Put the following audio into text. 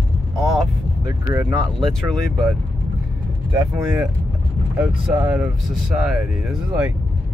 Off the grid, not literally, but definitely outside of society. This is like